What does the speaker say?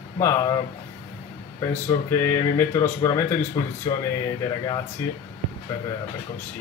Ma penso che mi metterò sicuramente a disposizione dei ragazzi per consigli.